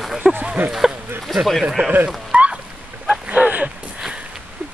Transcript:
Just playing around. Come on.